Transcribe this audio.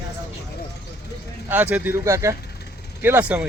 આ છે ધીરુ કાકા. કેટલા સમય?